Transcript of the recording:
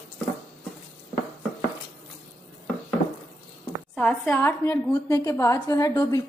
7 से 8 मिनट गूंथने के बाद जो है डो बिल्कुल।